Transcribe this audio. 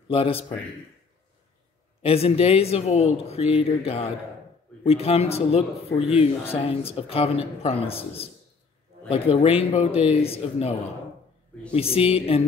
Let us pray. As in days of old, Creator God, we come to look for you signs of covenant promises. Like the rainbow days of Noah, we see and